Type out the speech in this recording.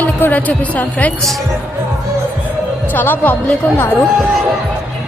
కూడా చూపిస్తాను ఫ్రెండ్స్. చాలా పబ్లిక్ ఉన్నారు.